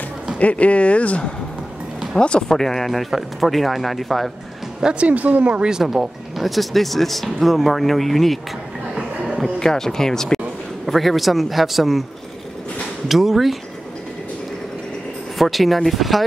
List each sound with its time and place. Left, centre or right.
0.4 s speech: left
2.4 s speech: centre
4.7 s speech: centre
5.0 s speech: right; by 8.4 s centre
9.2 s a sound: centre
9.6 s speech: centre
13.1 s speech: centre
15.3 s speech: centre